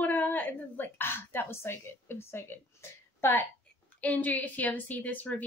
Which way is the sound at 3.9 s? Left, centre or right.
Left.